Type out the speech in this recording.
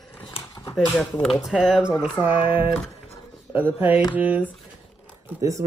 They've got the little tabs on the side of the pages. This is